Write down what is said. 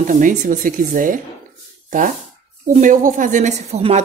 Também, se você quiser, tá? O meu eu vou fazer nesse formato.